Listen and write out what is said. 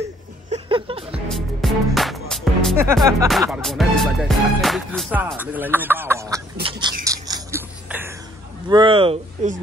You about to go on that bitch like that. Cut that bitch to the side, looking like little Bow Wow. Bro, this.